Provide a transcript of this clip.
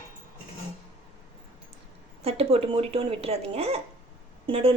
தட்டு போட்டு மூடிட்டோன்னு விட்டுறாதீங்க. நடுவில்.